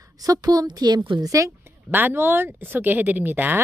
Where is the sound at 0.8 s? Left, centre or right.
Right.